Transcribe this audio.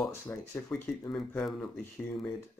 Water snakes, if we keep them in permanently humid